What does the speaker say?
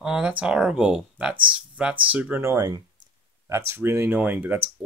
Oh, that's horrible. That's super annoying. That's really annoying, but that's